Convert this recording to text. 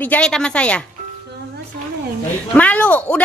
Dijahit sama saya. Malu, udah.